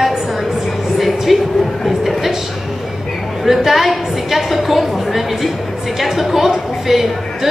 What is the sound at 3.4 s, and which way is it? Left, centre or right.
A woman's voice, centre.